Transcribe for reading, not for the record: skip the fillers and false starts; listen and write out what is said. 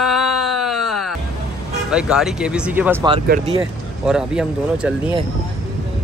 भाई गाड़ी KBC के पास पार्क कर दी है और अभी हम दोनों चल दिए हैं।